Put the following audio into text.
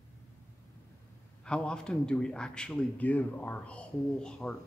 How often do we actually give our whole heart?